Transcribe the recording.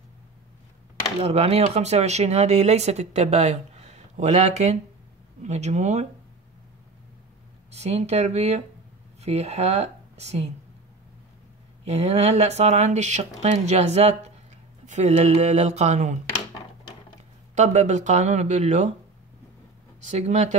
425 هذه ليست التباين، ولكن مجموع س تربيع في حاء س. يعني أنا هلأ صار عندي الشقين جاهزات للقانون. طبق بالقانون، بقول له سيجما.